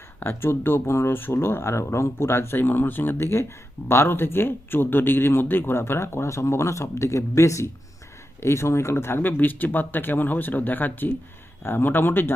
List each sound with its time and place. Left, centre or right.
0.2 s speech: left